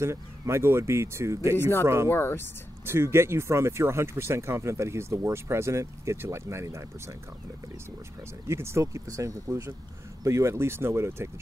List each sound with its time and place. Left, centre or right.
0.0 s speech: right
1.6 s speech: left
2.8 s speech: right
8.5 s speech: right